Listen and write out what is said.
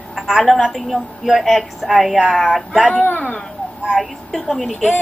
Alam natin yung your ex ay daddy, you still communicate.